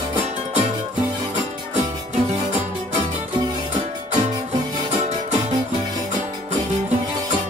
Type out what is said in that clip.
(no speech)